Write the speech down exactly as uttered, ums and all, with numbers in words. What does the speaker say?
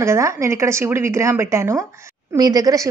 కదా, నేను ఇక్కడ శివుడి విగ్రహం పెట్టాను. మీ దగ్గర.